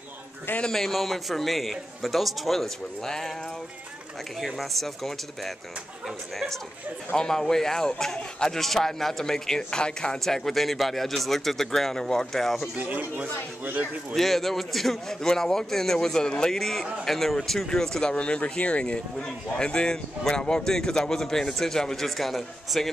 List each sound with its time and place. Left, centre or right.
0.7 s a man's voice: centre
4.6 s a man's voice: centre
7.2 s speech: centre
10.1 s a man's voice: centre
12.7 s speech: right
14.1 s speech: centre
18.1 s speech: left; by 22.8 s centre